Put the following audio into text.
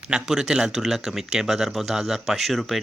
नागपूर येथे लाल तुरीला कमीत कमी बाजारभाव 10,500 रुपये.